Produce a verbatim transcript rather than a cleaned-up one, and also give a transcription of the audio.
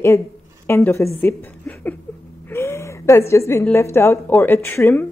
end of a zip that's just been left out, or a trim.